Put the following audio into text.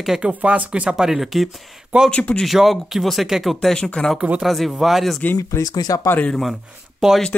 Quer que eu faça com esse aparelho aqui, qual tipo de jogo que você quer que eu teste no canal, que eu vou trazer várias gameplays com esse aparelho, mano. Pode ter.